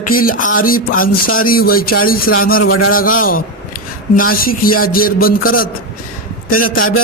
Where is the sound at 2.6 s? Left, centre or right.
Left.